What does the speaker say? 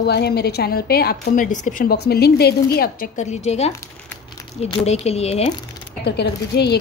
हुआ है मेरे चैनल पे, आपको मैं डिस्क्रिप्शन बॉक्स में लिंक दे दूंगी, आप चेक कर लीजिएगा। ये जूड़े के लिए है, पैक करके रख दीजिए। ये।